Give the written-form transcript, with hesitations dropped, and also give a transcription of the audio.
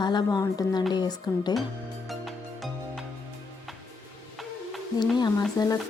చాలా బాగుంటుందండి వేసుకుంటే. దీన్ని ఆ మసాలా.